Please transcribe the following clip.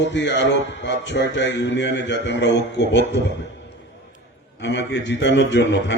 আরো 5-6টা ইউনিয়নে যাতে আমরা ঐক্যবদ্ধভাবে আমাকে জিতানোর জন্য।